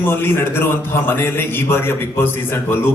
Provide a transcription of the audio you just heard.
ಅಲ್ಲಿ ನಡೆದಿರುವಂತಹ ಮನೆಯಲ್ಲೇ ಈ ಬಾರಿಯ big boss season 12.